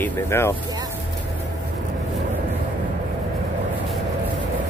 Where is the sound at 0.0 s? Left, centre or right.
Centre.